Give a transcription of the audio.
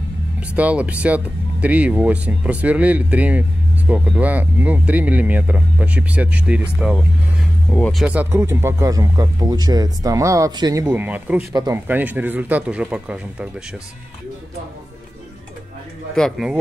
Стало 53,8. Просверлили 3, сколько? 2, ну, 3 миллиметра. Почти 54 стало. Вот, сейчас открутим, покажем, как получается там. А вообще не будем откручивать, потом конечный результат уже покажем тогда сейчас. Так, ну.